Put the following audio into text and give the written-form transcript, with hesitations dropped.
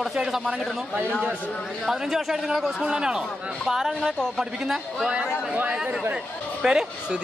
തുടർച്ചയായിട്ട് സമ്മാനം കിട്ടുന്നു? 15 വർഷമായിട്ട് നിങ്ങളെ സ്കൂളിൽ തന്നെയാണോ? അപ്പൊ ആരാ നിങ്ങളെ പഠിപ്പിക്കുന്നത്? പേര്?